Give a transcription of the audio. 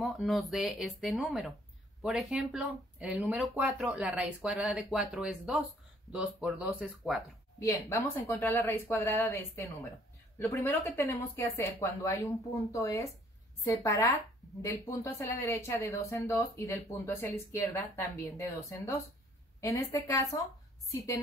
Nos dé este número. Por ejemplo, el número 4, la raíz cuadrada de 4 es 2. 2 por 2 es 4. Bien, vamos a encontrar la raíz cuadrada de este número. Lo primero que tenemos que hacer cuando hay un punto es separar del punto hacia la derecha de 2 en 2 y del punto hacia la izquierda también de 2 en 2. En este caso, si tenemos